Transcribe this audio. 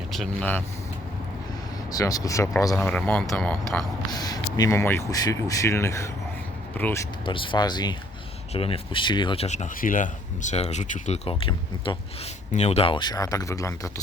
Nieczynne w związku z przeprowadzonym remontem. O, ta, mimo moich usilnych próśb, perswazji, żeby mnie wpuścili chociaż na chwilę, bym sobie rzucił tylko okiem, no to nie udało się. A tak wygląda to.